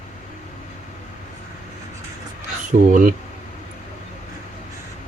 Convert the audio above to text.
0